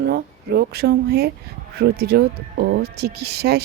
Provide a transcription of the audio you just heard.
রোগসমূহের প্রতিরোধ ও চিকিৎসায়।